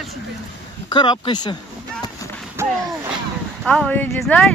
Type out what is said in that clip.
Карабкайся. А вы не знаете?